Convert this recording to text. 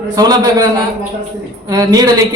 ಸೌಲಭ್ಯಗಳನ್ನು ನೀಡಲಿಕ್ಕೆ.